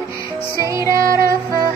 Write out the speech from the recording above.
Straight out of a